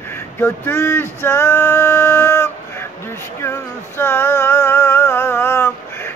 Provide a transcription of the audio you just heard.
Kötüysem, düşkünsem.